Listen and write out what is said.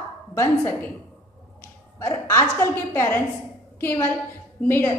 बन सके। पर आजकल के पेरेंट्स केवल